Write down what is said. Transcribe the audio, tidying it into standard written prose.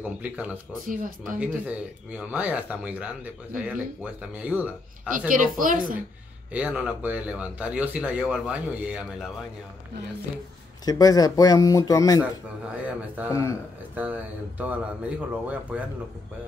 Complican las cosas. Sí, bastante. Imagínense, mi mamá ya está muy grande, pues a ella le cuesta mi ayuda. Hace Y quiere lo fuerza. posible. Ella no la puede levantar. Yo sí la llevo al baño y ella me la baña. Y así. Sí, pues se apoyan mutuamente. Exacto, o sea, ella me está en toda la... Me dijo, lo voy a apoyar en lo que pueda.